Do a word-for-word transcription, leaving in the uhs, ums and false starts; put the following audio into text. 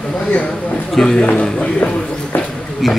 Και